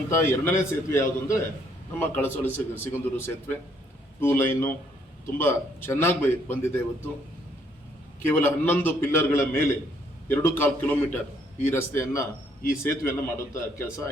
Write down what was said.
ಎರಡನೇ ಸೇತುವೆ ಯಾವುದು ಅಂದರೆ ನಮ್ಮ ಕಳಸವಳ್ಳಿ ಸಿಗಂದೂರು ಸೇತುವೆ. 2 ಲೈನು ತುಂಬ ಚೆನ್ನಾಗಿ ಬಂದಿದೆ ಇವತ್ತು. ಕೇವಲ 11 ಪಿಲ್ಲರ್ಗಳ ಮೇಲೆ 2.25 ಕಿಲೋಮೀಟರ್ ಈ ರಸ್ತೆಯನ್ನು, ಈ ಸೇತುವೆಯನ್ನು ಮಾಡುವಂಥ ಕೆಲಸ.